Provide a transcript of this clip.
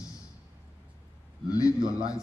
Live your life.